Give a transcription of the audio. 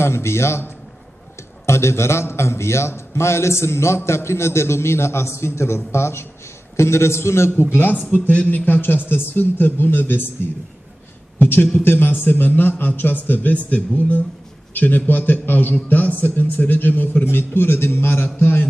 A înviat, adevărat a înviat, mai ales în noaptea plină de lumină a Sfintelor Paști, când răsună cu glas puternic această sfântă bună vestire. Cu ce putem asemăna această veste bună, ce ne poate ajuta să înțelegem o fărâmitură din marea taină?